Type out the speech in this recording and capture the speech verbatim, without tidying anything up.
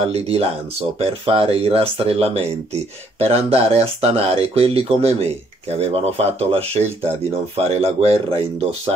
Valli di Lanzo per fare i rastrellamenti, per andare a stanare quelli come me, che avevano fatto la scelta di non fare la guerra indossando.